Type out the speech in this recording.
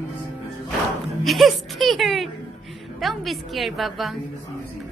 He's scared. Don't be scared, Babang.